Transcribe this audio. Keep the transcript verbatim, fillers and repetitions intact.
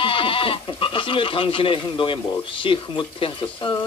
하시며 당신의 행동에 몹시 흐뭇해하셨습니다.